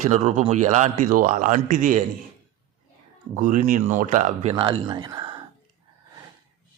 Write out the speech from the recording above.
రూపము ఎలాంటిదో అలాంటిదే అని గురిని నోట వినాలి నాయన.